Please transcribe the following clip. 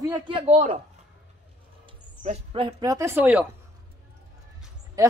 Vim aqui agora, ó. Presta atenção aí, ó.